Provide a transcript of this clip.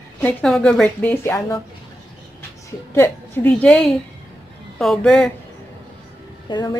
Next na mag-birthday si ano? Si DJ. October. Kailan ba?